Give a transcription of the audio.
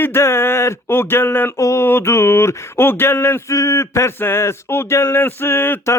Lider, o gelen odur. O gelen süper ses, o gelen star.